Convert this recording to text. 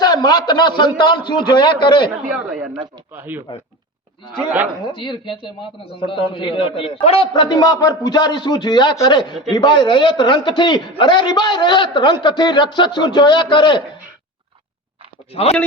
માતના સંતાન શું જોયા કરે? ચીર ખેંચે માતના સંતાન. પડે પ્રતિમા પર પૂજારી શું જોયા કરે? રીબાઈ રયત રંકથી, અરે રીબાઈ રયત રંકથી રક્ષક શું જોયા કરે?